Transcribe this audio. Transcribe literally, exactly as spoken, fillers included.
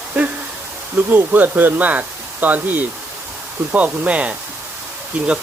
ลูกๆเพลิดเพลินมาก ตอนที่คุณพ่อคุณแม่กินกาแฟ